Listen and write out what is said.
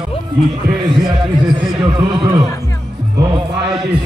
De 13 a 16 de outubro, com mais de